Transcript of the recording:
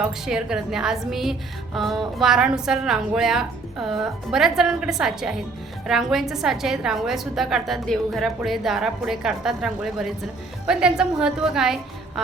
Blog share करत नाही. आज मी वारानुसार रांगोळ्या, बऱ्याच जणांकडे साचे आहेत, रांगोळ्यांचे साचे आहेत, रांगोळ्यासुद्धा काढतात, देवघरापुढे दारापुढे काढतात रांगोळ्या बरेच जण. पण त्यांचं महत्त्व काय?